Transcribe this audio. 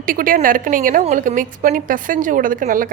குட்டி குட்டியாக நறுக்குனீங்கன்னா உங்களுக்கு மிக்ஸ் பண்ணி பிசைஞ்சு விடுறதுக்கு நல்லா.